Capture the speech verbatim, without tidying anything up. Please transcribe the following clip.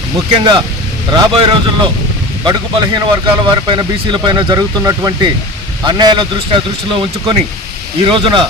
ముఖ్యంగా రాబోయే రోజుల్లో బడుగు బలహీన వర్గాల వారిపైన, బీసీలపైన జరుగుతున్నటువంటి అన్యాయాల దృష్ట్యా దృష్టిలో ఉంచుకొని ఈ రోజున.